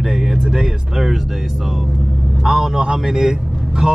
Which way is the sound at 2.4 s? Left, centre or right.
Centre.